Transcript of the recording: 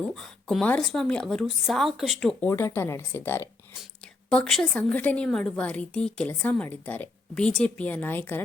ಕುಮಾರಸ್ವಾಮಿ ಅವರು ಸಾಕಷ್ಟು ಓಡಾಟ ನಡೆಸಿದ್ದಾರೆ. ಪಕ್ಷ ಸಂಘಟನೆ ಮಾಡುವ ರೀತಿ ಕೆಲಸ ಮಾಡಿದ್ದಾರೆ. ಬಿಜೆಪಿಯ ನಾಯಕರ.